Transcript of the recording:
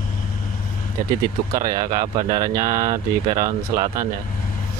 Jadi ditukar ya, KA bandaranya di peron selatan ya.